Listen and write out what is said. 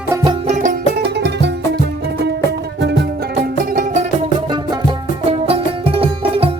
(no speech)